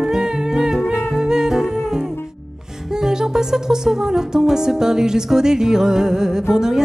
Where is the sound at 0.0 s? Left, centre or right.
Centre.